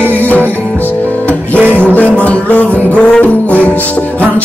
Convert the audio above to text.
Yeah, you let my loving go to waste.